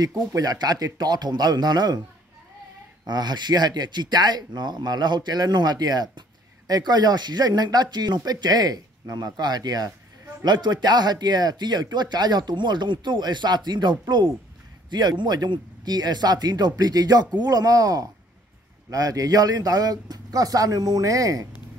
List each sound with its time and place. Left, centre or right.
0.0 s speech: right
3.1 s speech: right